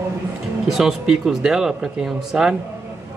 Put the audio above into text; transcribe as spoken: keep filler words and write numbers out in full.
Aqui são os picos dela, pra quem não sabe.